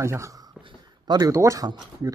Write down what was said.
看一下，到底有多长？有。